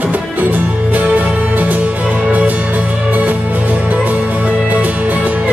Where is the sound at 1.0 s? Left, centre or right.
Right.